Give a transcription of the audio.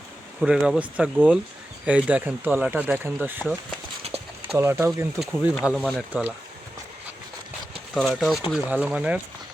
খুরের অবস্থা গোল। এই দেখেন তলাটা দেখেন দর্শক, তলাটাও কিন্তু খুবই ভালো মানের তলা, তলাটাও খুবই ভালো মানের।